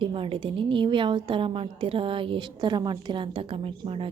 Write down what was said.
ಮಾಡಿದ್ದೀನಿ. ನೀವು ಯಾವ ಥರ ಮಾಡ್ತೀರಾ, ಎಷ್ಟು ಥರ ಮಾಡ್ತೀರಾ ಅಂತ ಕಮೆಂಟ್ ಮಾಡೋಕ್ಕೆ.